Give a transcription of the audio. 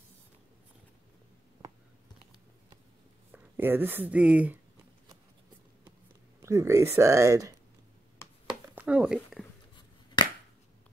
Yeah, this is the Blu-ray side. Oh, wait.